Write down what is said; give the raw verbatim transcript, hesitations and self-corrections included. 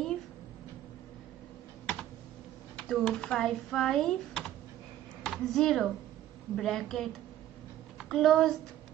Two five five zero bracket closed.